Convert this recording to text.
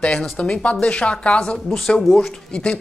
Externas também para deixar a casa do seu gosto e tem.